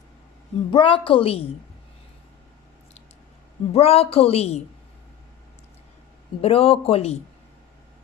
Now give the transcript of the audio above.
Broccoli, broccoli, brócoli.